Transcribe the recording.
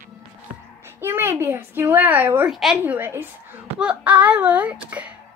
You may be asking where I work anyways. Well, I work.